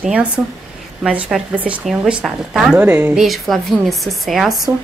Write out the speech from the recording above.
Extenso, mas espero que vocês tenham gostado, tá? Adorei. Beijo, Flavinha, sucesso.